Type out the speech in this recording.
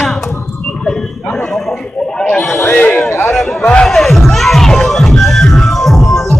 Hei, harap, Bang.